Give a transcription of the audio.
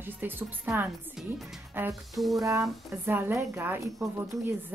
Tej substancji, która zalega i powoduje